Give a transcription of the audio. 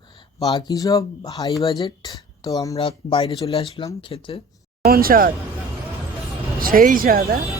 বাকি সব high budget. তো আমরা বাইরে চলে আসলাম খেতে। কেমন স্বাদ? সেই স্বাদ, হ্যাঁ।